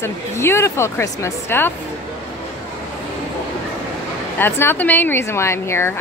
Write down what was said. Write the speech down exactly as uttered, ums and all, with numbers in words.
Some beautiful Christmas stuff. That's not the main reason why I'm here.